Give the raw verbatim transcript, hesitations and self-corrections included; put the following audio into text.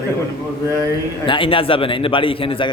না, ইনা যাবে না, ইনার বাড়ি এখানে জায়গা।